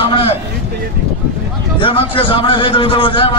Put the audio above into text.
सामने, ये मंच के सामने से इधर उधर हो जाए।